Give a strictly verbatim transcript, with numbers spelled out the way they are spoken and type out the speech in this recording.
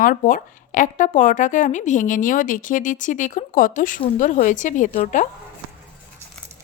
পর একটা পরোটাকে আমি ভেঙে নিয়েও দেখিয়ে দিচ্ছি, দেখুন কত সুন্দর হয়েছে ভেতরটা।